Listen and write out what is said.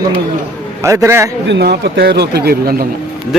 അതെത്ര? ഇത് 47,000 റുപ്യക്ക് വരും രണ്ടെണ്ണം. ഇത്.